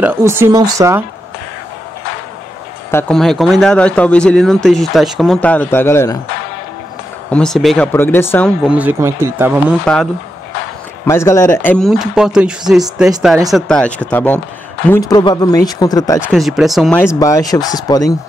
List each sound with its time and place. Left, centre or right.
0.0 s speech: centre
2.9 s speech: centre
7.2 s speech: centre
8.6 s speech: centre
11.1 s speech: centre
16.2 s speech: centre